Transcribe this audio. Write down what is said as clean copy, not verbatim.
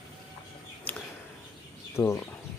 তো।